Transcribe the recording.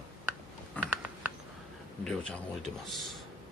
りょうちゃん降りてます。